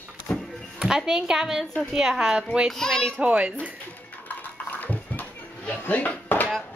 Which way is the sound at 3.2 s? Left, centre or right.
Right.